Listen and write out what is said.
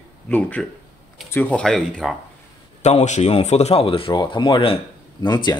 录制。最后还有一条，当我使用 Photoshop 的时候，它默认能检。